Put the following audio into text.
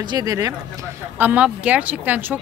Ederim. Ama gerçekten çok